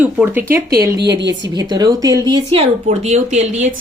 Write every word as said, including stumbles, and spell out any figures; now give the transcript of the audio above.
উপর থেকে তেল দিয়ে দিয়েছি, ভেতরেও তেল দিয়েছি আর উপর দিয়েও তেল দিয়েছি।